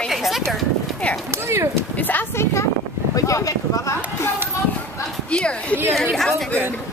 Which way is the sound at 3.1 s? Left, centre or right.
Left.